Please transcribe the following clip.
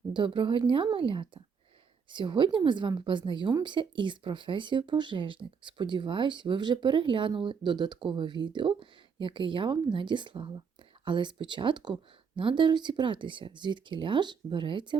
Доброго дня, малята! Сьогодні ми з вами познайомимося із професією пожежник. Сподіваюсь, ви вже переглянули додаткове відео, яке я вам надіслала. Але спочатку треба розібратися, звідкіля ж береться.